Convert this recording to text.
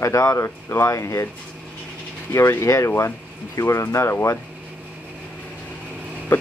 My daughter, the Lionhead, she already had one, and she wanted another one. But